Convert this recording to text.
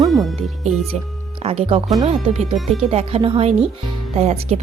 মন্দির। এই যে আগে কখনো এত ভেতর থেকে দেখানো হয়নি, তাই আজকে।